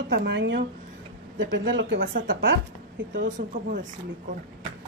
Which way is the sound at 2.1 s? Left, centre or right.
Right.